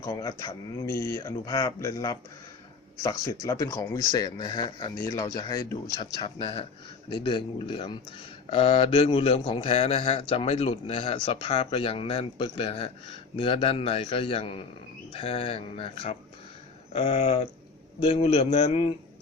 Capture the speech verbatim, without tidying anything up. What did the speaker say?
ของอาถรรพ์มีอานุภาพเร้นลับ ศักดิ์สิทธิ์และเป็นของวิเศษนะฮะ อันนี้เราจะให้ดูชัดๆนะฮะ อันนี้เดือยงูเหลือม เอ่อเดือยงูเหลือมของแท้นะฮะ จะไม่หลุดนะฮะ สภาพก็ยังแน่นปึกเลยนะฮะ เนื้อด้านในก็ยังแห้งนะครับ เอ่อเดือยงูเหลือมนั้น